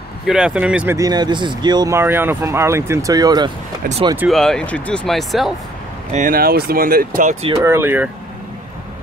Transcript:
Good afternoon, Miss Medina. This is Gil Mariano from Arlington Toyota. I just wanted to introduce myself, and I was the one that talked to you earlier.